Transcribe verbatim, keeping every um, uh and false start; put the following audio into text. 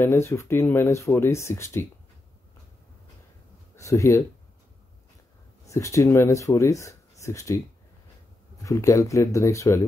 Minus fifteen minus four is sixty. So here sixteen minus four is sixty. If you calculate the next value.